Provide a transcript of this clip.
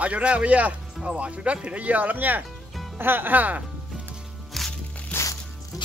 Ở chỗ nào bây giờ? Bỏ xuống đất thì nó dơ lắm nha.